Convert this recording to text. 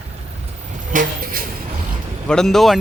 ഇവിടെ എന്തോ.